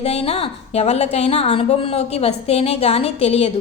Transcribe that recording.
ఏదైనా ఎవళ్ళకైనా అనుభవంలోకి వస్తేనే గానీ తెలియదు.